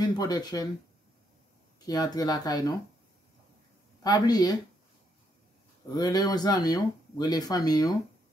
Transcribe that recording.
Production ki antre lakay nou. Pa bliye, rele yon zanmi w, rele fanmi w.